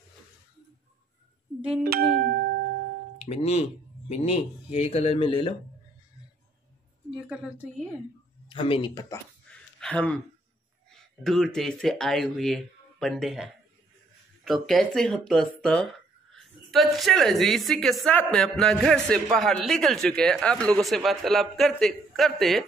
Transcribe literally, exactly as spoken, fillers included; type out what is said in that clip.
दिन्नी। मिन्नी मिन्नी यही कलर में ले लो। ये कलर तो ये है। हमें नहीं पता, हम दूर देश से आए हुए बंदे हैं। तो कैसे हो दोस्तों? तो चलो जी, इसी के साथ में अपना घर से बाहर निकल चुके हैं। आप लोगों से वार्तालाप करते करते।